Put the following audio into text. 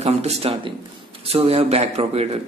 Come to starting. So we have backpropagator.